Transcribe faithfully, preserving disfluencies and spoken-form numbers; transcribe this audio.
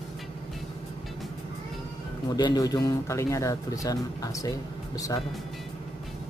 Kemudian di ujung talinya ada tulisan A C besar.